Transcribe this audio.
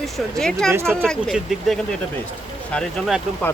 যেটা ভালো লাগবে। কুচির দিক দিয়ে কিন্তু এটা বেস্ট, শাড়ির জন্য একদম।